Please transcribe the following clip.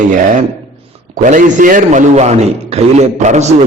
கொலை சேர் மலுவானை, கையிலே பரசு.